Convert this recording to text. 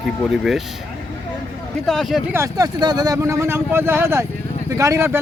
কি পরিবেশ। আসে ঠিক আস্তে আস্তে দাদা এমন এমন এমন পর্যায়ে হয়ে যায় গাড়ির।